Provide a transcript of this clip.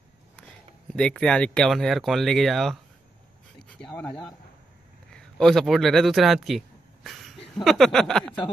देखते हैं आज 51,000 कौन लेके जाएगा। 51,000। और सपोर्ट ले रहा है दूसरे हाथ की।